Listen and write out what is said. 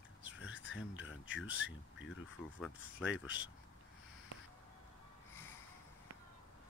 It's very tender and juicy and beautiful and flavorsome.